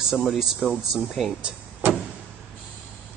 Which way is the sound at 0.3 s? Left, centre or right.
Centre.